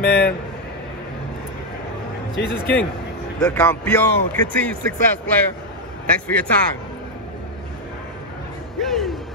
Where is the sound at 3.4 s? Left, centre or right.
Centre.